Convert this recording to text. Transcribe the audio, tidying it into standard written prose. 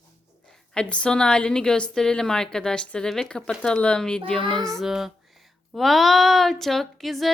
Hadi son halini gösterelim arkadaşlara ve kapatalım videomuzu. Wow, çok güzel.